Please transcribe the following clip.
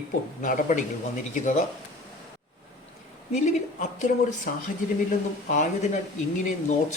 ഇപ്പോൾ നടപടികൾ വന്നിരിക്കുന്നത്. നിലവിൽ അത്തരമൊരു സാഹചര്യമില്ലെന്നും ആയതിനാൽ ഇങ്ങനെ നോട്ട്സ്.